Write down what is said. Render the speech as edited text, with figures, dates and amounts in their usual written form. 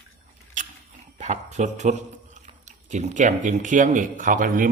ผักสดๆ กิ๋นแก้มกิ๋นเคียงนี่ เข้ากั๋นดี